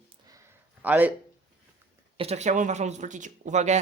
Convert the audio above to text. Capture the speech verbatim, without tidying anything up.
Ale jeszcze chciałbym waszą zwrócić uwagę.